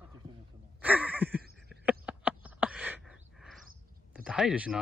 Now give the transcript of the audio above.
だって入るしな。